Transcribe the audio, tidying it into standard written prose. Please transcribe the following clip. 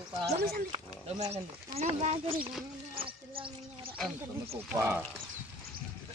Ana badri.